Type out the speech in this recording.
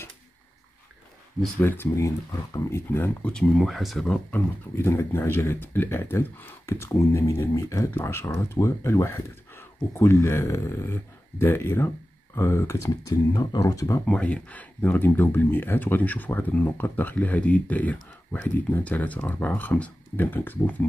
بالنسبة للتمرين رقم 2، أتمم حسب المطلوب. إذا عندنا عجلة الأعداد كتكون من المئات، العشرات والوحدات، وكل دائرة كتمثل لنا رتبة معينة. إذا غادي نبداو بالمئات وغادي نشوفوا عدد النقط داخل هذه الدائرة: 1 2 3 4 5. إذا كنكتبوا في.